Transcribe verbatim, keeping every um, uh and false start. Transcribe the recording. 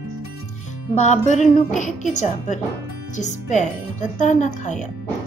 बाबर नु कह के जाबर, जिस पै रता ना खाया।